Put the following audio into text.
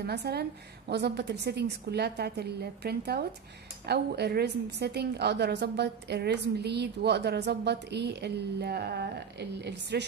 مثلا، واظبط ال settings كلها بتاعت ال print out، أو ال rhythm setting، أقدر اظبط ال rhythm lead وأقدر اظبط إيه ال.